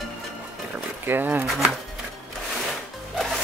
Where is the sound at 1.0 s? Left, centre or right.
Right.